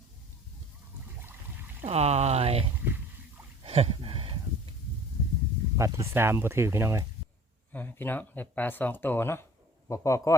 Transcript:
อ้าย บาทที่สามบ่ถือพี่น้องเลย พี่น้องได้ปลาสองตัวเนาะบ่พอก็